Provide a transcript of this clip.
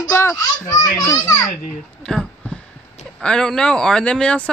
Buff. No, Hannah did. Oh. I don't know. Are they male?